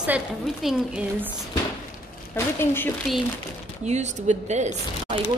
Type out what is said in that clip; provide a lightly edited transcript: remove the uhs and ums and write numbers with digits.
Said everything should be used with this. 아, 이걸.